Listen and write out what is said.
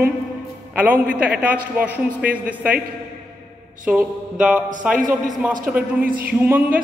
Along with the attached washroom space this side. So the size of this master bedroom is humongous.